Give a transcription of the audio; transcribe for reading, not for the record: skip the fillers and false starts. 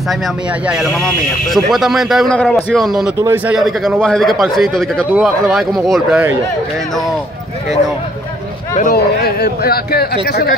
A mí allá y a la mamá mía. Supuestamente hay una grabación donde tú le dices a ella que no baje, que para el sitio, que tú le bajes como golpe a ella. Que no, que no. Pero, ¿a qué se